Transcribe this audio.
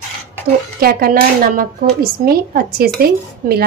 तो क्या करना, नमक को इसमें अच्छे से मिला।